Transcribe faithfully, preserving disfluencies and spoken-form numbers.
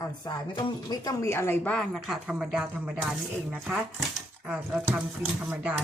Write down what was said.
ตาลทรายไม่ต้องไม่ต้องมีอะไรบ้างนะคะ ธรรมดาธรรมดานี่เองนะคะ ค่ะเราทำกินธรรมดา